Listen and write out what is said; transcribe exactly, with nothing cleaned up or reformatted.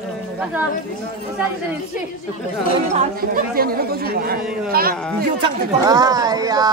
大哥，我下次跟你去。你就唱。哎呀。